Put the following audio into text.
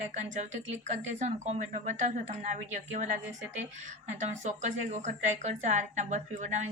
Icon જરૂરથી click કરી દેજો અને કોમેન્ટમાં બતાવશો તમને આ વિડીયો કેવો લાગે છે તે. અને તમે ચોક્કસ એક વખત ટ્રાય કરજો આ રીતના બરફી બનાવીને.